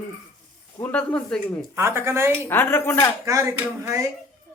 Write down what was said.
कुंडाच म्हणतोय की मी. आता का नाही? आण रे कुंडा. कार्यक्रम आहे.